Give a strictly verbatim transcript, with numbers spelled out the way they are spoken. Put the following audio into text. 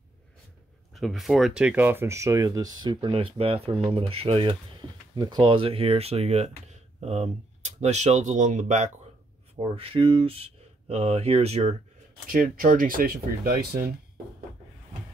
So before I take off and show you this super nice bathroom, I'm gonna show you in the closet here. So you got um, nice shelves along the back for shoes. Uh, here's your ch- charging station for your Dyson.